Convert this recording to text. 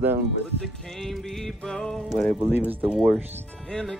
Done with what I believe is the worst.